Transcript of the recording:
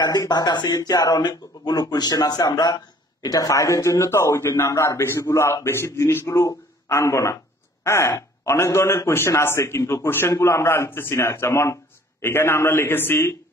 একাধিক ভাগ আছে, এর চেয়ে আরো অনেকগুলো কোয়েশ্চেন আছে। আমরা এটা 5 এর জন্য তো ওই জন্য আমরা আর বেশি জিনিসগুলো আনবো না। হ্যাঁ, অনেক ধরনের কোয়েশ্চেন আছে, কিন্তু কোয়েশ্চেন গুলো আমরা আনতেছি না। যেমন এখানে আমরা লিখেছি।